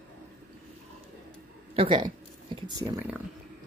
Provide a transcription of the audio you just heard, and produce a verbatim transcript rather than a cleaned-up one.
Okay, I can see them right now.